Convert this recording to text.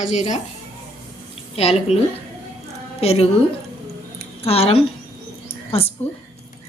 జీరా, యాలకులు, పెరుగు, కారం, పసుపు.